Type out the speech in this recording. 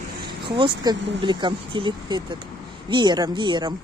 Хвост как бубликом, или этот, веером, веером.